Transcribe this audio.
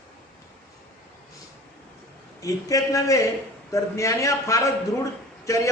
इतकेच नव्हे तर ज्ञान्या फारच दृढ. चर्या.